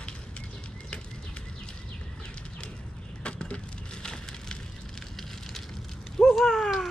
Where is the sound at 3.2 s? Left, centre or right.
Left.